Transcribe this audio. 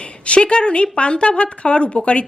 সে কারণেই পান্তা ভাত খাওয়ার উপকারিতা।